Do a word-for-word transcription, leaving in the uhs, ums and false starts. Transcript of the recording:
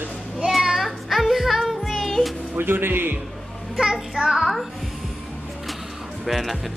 Yeah, I'm hungry. What you wanna eat? Pasta. Better not.